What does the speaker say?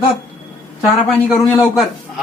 चारा पाणी करून ये लवकर.